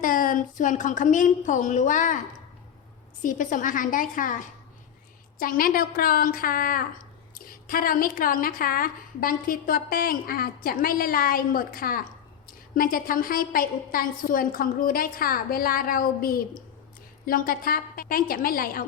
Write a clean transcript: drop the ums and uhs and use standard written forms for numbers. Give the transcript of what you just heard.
เติมส่วนของขมิ้นผงหรือว่า สีผสมอาหารได้ค่ะ จากนั้นเรากรองค่ะ ถ้าเราไม่กรองนะคะ บางทีตัวแป้งอาจจะไม่ละลายหมดค่ะ มันจะทำให้ไปอุดตันส่วนของรูได้ค่ะ เวลาเราบีบ ลงกระทะแป้งจะไม่ไหลออก